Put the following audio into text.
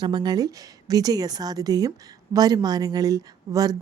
ശ്രമങ്ങളിൽ വിജയസാധ്യതയും വരുമാനങ്ങളിൽ.